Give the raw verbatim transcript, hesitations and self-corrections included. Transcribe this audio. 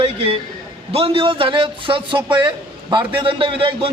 आहे. दोन दिवस झाले, सहज सोपं आहे. भारतीय दंड विधेयक दोन.